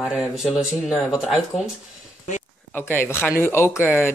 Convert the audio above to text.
Maar we zullen zien wat eruit komt. Oké, we gaan nu ook